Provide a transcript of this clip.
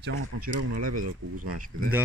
Специално Панчарево на Лебеда, ако го знаеш къде. Да.